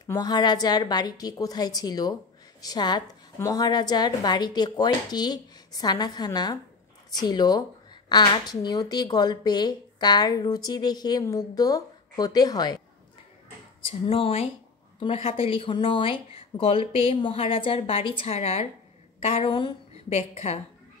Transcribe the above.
মহারাজার বাড়িটি কোথায় ছিল? 7, মহারাজার বাড়িতে কয়টি স্নানাখানা ছিল? 8, নিয়তি গল্পে কার রুচি দেখে মুগ্ধ হতে হয়? আচ্ছা, 9, তোমরা খাতায় লিখো। 9, গল্পে মহারাজার বাড়ি ছাড়ার কারণ ব্যাখ্যা।